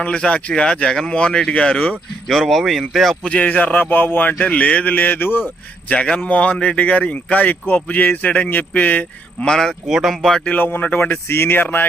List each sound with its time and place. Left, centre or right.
0.3 s speech: left
2.4 s speech: centre
3.2 s speech: left
3.8 s speech: left
6.2 s speech: left
9.5 s speech: centre
9.8 s speech: centre
10.6 s speech: left